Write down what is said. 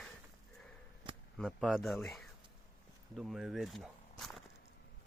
Нападали. Думаю, видно.